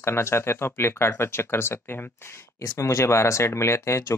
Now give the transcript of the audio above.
करना चाहते हैं तो फ्लिपकार्ट पर चेक कर सकते हैं। इसमें मुझे 12 सेट मिले थे जो।